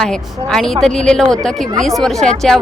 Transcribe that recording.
आहे. आणि इथं लिहिलेलं होतं की 20 वर्षाच्या.